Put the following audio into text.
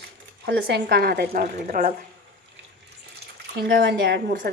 ಹೊಲಸು ಹೆಂಗೆ ಕಾಣತೈತೆ ನೋಡ್ರಿ ಇದ್ರೊಳಗೆ. ಹಿಂಗೆ ಒಂದು 2-3 ಸಲ.